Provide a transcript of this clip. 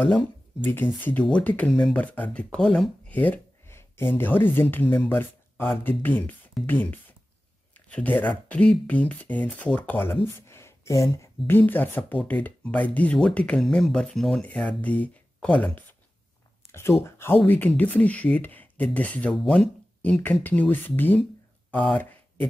Column, we can see the vertical members are the column here and the horizontal members are the beams. So there are three beams and four columns, and beams are supported by these vertical members known as the columns. So how we can differentiate that this is a one in continuous beam or it